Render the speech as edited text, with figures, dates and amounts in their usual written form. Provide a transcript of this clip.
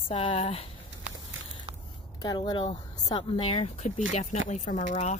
Got a little something there. Could be definitely from a rock.